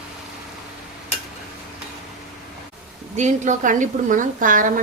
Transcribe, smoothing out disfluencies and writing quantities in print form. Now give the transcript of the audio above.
దీంట్లో కండి ఇప్పుడు మనం కారం.